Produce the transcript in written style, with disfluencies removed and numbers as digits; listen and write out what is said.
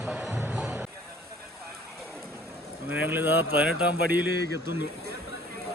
അങ്ങനെ ഞങ്ങളിതാ 18-ാം പടിയിലേക്ക് എത്തുന്നു.